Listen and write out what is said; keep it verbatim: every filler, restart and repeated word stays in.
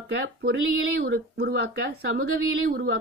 பொருளியலை உருவாக்க, சமூகவியலை உருவாக்க.